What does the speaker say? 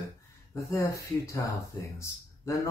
But they are futile things. They're not.